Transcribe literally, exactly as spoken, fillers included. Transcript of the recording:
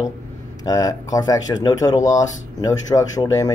Uh, Carfax shows no total loss, no structural damage.